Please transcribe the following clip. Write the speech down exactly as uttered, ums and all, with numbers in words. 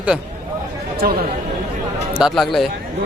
चौदा. दात लागलाय.